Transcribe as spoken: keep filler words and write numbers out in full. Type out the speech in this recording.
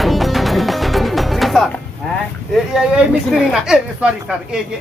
জি sir. হ্যাঁ। এই- এই- এই মিস্ত্রি না, সরি স্যার, এই যে।